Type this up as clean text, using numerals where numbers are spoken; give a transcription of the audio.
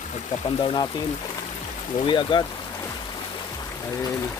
Pagkapandar natin, uwi agad. Dahil